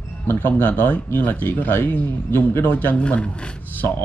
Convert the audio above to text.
Mình không ngờ tới, như là chị có thể dùng cái đôi chân của mình xỏ.